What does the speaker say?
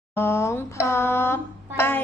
2 พร้อมไป